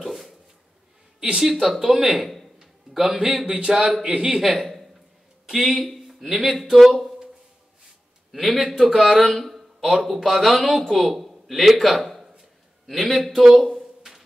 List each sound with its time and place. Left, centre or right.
0.0 s dog: centre
1.4 s speech: centre
2.2 s a sound: centre
3.4 s speech: right
4.4 s a man's voice: centre
5.9 s a sound: centre
6.5 s a man's voice: centre
8.3 s a man's voice: centre
13.6 s a sound: centre